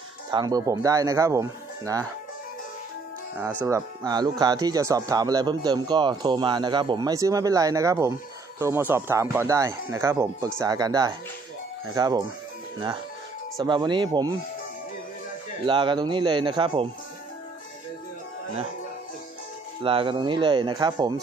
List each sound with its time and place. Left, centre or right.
0.3 s speech: centre
3.6 s speech: centre
13.6 s speech: centre
15.6 s speech: right
19.8 s speech: right